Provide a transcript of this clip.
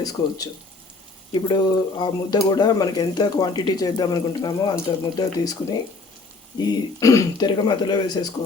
వేసుకోవచ్చు. ఇప్పుడు ఆ ముద్ద కూడా మనకి ఎంత క్వాంటిటీ చేద్దాం అనుకుంటున్నామో అంత ముద్ద తీసుకుని ఈ తిరగమాతలో వేసేసుకోవాలి.